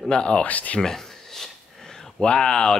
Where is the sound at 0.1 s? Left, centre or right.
Centre.